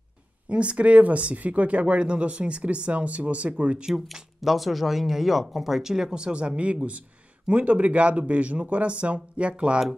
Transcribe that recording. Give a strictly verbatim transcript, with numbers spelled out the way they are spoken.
Inscreva-se, fico aqui aguardando a sua inscrição. Se você curtiu, dá o seu joinha aí, ó, compartilha com seus amigos. Muito obrigado, beijo no coração e, é claro,